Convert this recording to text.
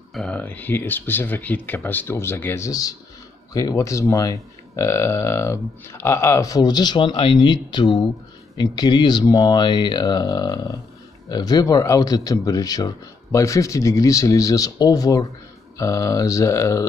Specific heat capacity of the gases. Okay, what is my for this one I need to increase my vapor outlet temperature by 50 degrees Celsius over the